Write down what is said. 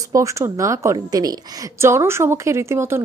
স্পষ্ট না করেন তিনি। জনসমক্ষে রীতিমতন।